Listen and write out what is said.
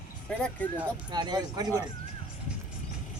Pelek kilo. Ni, kani.